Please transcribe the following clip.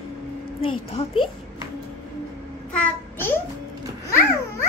Wait, Poppy? Puppy? Mama.